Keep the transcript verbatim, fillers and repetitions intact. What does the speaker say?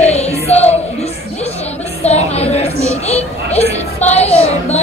Okay, so this dish that Mister Haider is making is inspired by